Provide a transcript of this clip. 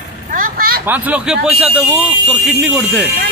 5 ଲକ୍ଷ ପଇସା ଦେବୁ, ତୋର କିଡନୀ ଗୋଟେ ଦେ।